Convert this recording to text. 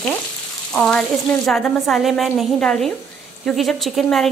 है। और इसमें ज़्यादा मसाले मैं नहीं डाल रही हूँ क्योंकि जब चिकन मैरिनेट।